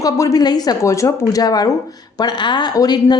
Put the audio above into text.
કપૂર બી લઈ શકો છો પૂજાવાળું, પણ આ ઓરિજિનલ.